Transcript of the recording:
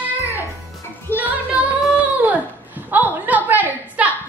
No, no! Oh, no, Ryder, stop.